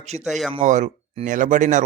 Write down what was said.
అక్షితాయి అమ్మవారు నిలబడిన.